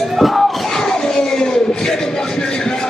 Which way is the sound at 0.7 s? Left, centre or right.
Centre.